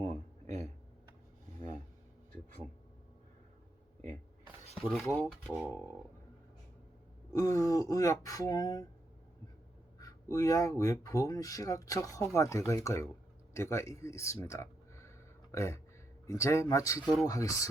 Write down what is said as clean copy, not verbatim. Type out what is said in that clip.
예, 예, 제품. 예. 그리고 의약품, 의약외품 식약처 허가대가 있까요? 대가 있습니다. 예, 이제 마치도록 하겠습니다.